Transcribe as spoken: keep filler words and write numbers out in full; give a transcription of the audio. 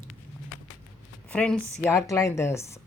friends, யாருக்கெல்லாம் இந்த